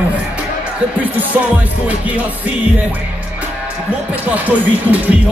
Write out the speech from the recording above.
Se pysty samaistumaan ihan siihen. Lopeta toi vitun viha.